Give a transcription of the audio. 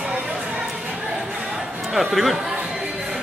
Yeah, it's pretty good.